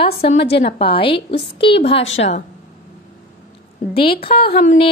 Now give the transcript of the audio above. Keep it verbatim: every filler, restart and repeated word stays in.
समझ न पाए उसकी भाषा। देखा हमने।